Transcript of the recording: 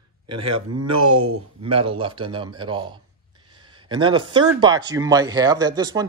and have no metal left in them at all. And then a third box you might have that this one